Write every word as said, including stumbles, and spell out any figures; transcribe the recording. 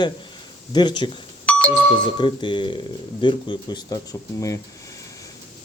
Дирчик, чисто закрити дирку якусь так, щоб ми.